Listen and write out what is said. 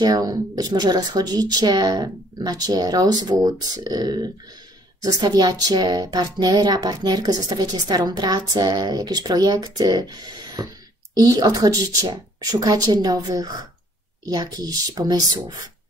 Być może rozchodzicie, macie rozwód, zostawiacie partnera, partnerkę, zostawiacie starą pracę, jakieś projekty i odchodzicie, szukacie nowych jakichś pomysłów.